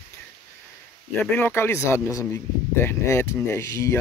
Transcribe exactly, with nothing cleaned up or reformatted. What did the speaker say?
E é bem localizado, meus amigos. Internet, energia.